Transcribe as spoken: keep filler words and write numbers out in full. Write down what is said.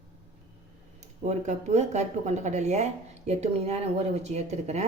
ஒரு கப்பு கருப்பு கொண்ட கடலையை எட்டு மணி நேரம் ஊற வச்சு எடுத்துருக்கிறேன்.